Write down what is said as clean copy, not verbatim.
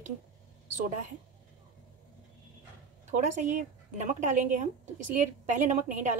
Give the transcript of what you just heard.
Baking soda है। थोड़ा सा ये नमक डालेंगे हम, तो इसलिए पहले नमक नहीं डाला।